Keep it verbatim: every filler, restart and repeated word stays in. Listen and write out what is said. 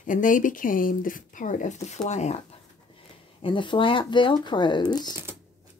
And they became the part of the flap. And the flap Velcros.